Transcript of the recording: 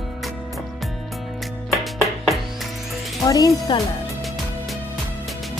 Orange color.